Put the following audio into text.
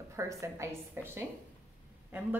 A person ice fishing. And look.